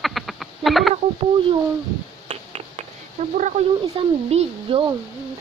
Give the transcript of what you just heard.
Nabura ko yung isang video.